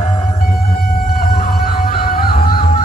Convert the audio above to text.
(no speech)